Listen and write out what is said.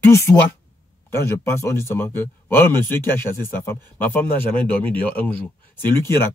Tout soit. Quand je passe, on dit seulement que voilà le monsieur qui a chassé sa femme. Ma femme n'a jamais dormi dehors un jour. C'est lui qui raconte.